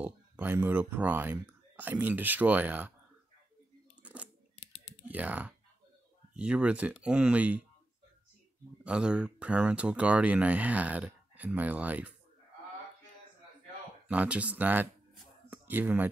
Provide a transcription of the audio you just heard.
By MUTO Prime. I mean Destoroyah. Yeah. You were the only other parental guardian I had in my life. Not just that, even my